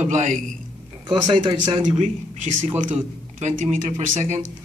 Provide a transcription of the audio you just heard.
Apply cosine 37 degree, which is equal to 20 meter per second.